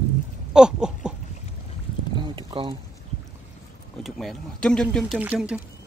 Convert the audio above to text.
Ô, ô, ô. Chuột con. Con chuột mẹ lắm. Chum chum chum chum chum chum.